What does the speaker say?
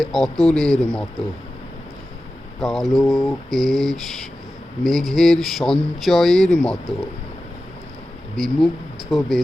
অতলের মতো, কালো কেশ মেঘের সঞ্চয়ের মতো, বিমুগ্ধ।